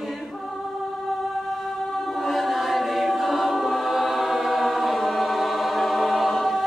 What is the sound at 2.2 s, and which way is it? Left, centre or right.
Choir, centre.